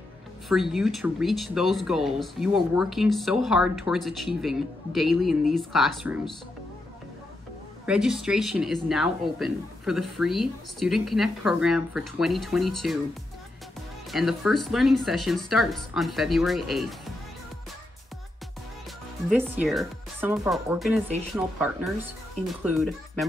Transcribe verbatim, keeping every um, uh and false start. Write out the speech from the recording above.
For you to reach those goals you are working so hard towards achieving daily in these classrooms. Registration is now open for the free Student Connect program for twenty twenty-two, and the first learning session starts on February eighth. This year, some of our organizational partners include